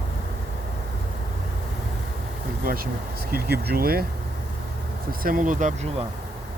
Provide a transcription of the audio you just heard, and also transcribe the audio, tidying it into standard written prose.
Ось бачимо, скільки бджоли. Це все молода бджола.